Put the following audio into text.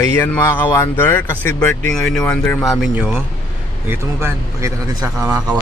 Ayan mga ka-Wonder, kasi birthday ngayon ni Wonder Mami nyo. Ito mo ba? Pakita natin sa mga ka.